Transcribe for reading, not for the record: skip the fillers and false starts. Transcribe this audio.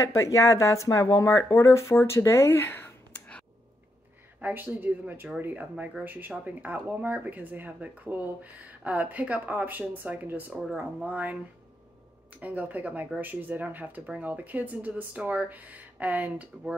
But yeah, that's my Walmart order for today. I actually do the majority of my grocery shopping at Walmart because they have the cool pickup option, so I can just order online and go pick up my groceries. I don't have to bring all the kids into the store and